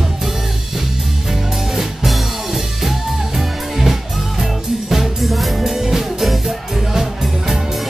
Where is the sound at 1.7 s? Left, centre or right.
Centre.